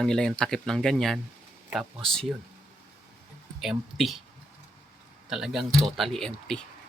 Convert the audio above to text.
Nila yung takip ng ganyan. Tapos yun. Empty. Talagang totally empty.